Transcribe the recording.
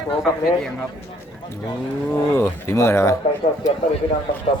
ครับ เฮ็ดเองครับ โอ้ ฝีมือแล้ว ไปก็เตรียมไปเลยพี่น้อง บั้งต่อ